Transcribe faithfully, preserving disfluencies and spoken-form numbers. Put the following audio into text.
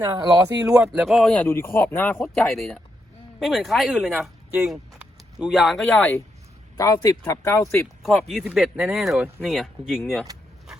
นะล้อซี่ลวดแล้วก็เนี่ยดูดิขอบหน้าโคตรใหญ่เลยเนี่ย ไม่เหมือนค่ายอื่นเลยนะ จริง ดูยางก็ใหญ่ เก้าสิบทับเก้าสิบ ขอบ ยี่สิบเอ็ด แน่ๆเลยนี่ไงจริงเนี่ย